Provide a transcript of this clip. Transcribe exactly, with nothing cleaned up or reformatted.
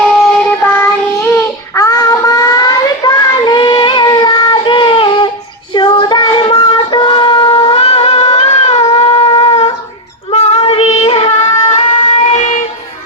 বাণী আমার কানে লাগে সুধার মতো। মরি হায়।